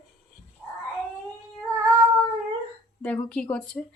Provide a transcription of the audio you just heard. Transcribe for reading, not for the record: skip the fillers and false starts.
দেখো কি করছে।